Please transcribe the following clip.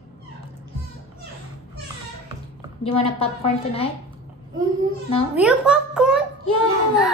Do you want a popcorn tonight? Mm-hmm. No? Real popcorn? Yeah.